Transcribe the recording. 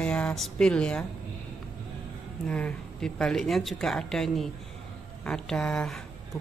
Saya spill ya. Nah, di baliknya juga ada ini, ada.